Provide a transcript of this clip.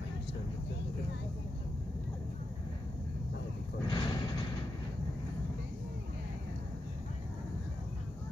That would be quite.